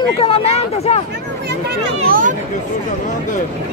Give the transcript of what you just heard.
Anda.